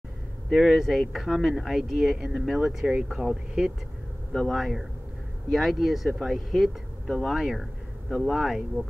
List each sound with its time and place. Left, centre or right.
0.5 s speech: centre
4.3 s speech: centre
8.8 s speech: right